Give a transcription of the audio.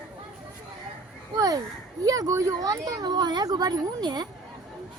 ওই ইয়া গো, ওই অন্তর হ্যাঁ গো বাড়ি হুনে।